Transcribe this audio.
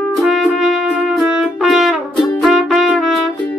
(no speech)